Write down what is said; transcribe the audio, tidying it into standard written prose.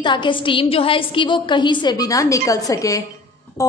ताकि स्टीम जो है इसकी वो कहीं से भी ना निकल सके।